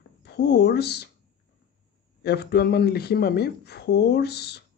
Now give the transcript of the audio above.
Force F21 মান লিখিম আমি, ফ'ৰ্চ।